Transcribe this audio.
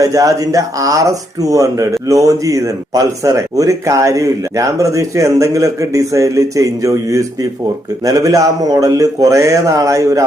ബജാജിന്റെ RS 200 launch ചെയ്തിട്ടുണ്ട്. പൾസറെ ഒരു കാര്യമില്ല. ഞാൻ പ്രതീക്ഷിച്ച എന്തെങ്കിലുമൊക്കെ ഡിസൈനിൽ ചേഞ്ചോ USD fork. നിലവിൽ ആ മോഡലിൽ കുറെ നാളായി ഒരു